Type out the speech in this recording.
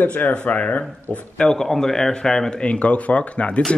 Philips Airfryer of elke andere airfryer met één kookvak. Nou, dit is